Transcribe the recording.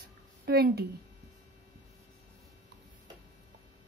20.